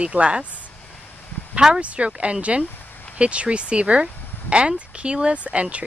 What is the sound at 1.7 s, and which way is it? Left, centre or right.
Speech, right.